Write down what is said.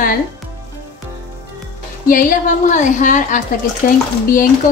Y ahí las vamos a dejar hasta que estén bien